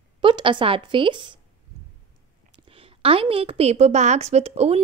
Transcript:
Put a sad face. I make paper bags with only